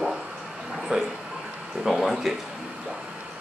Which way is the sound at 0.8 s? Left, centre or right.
Centre.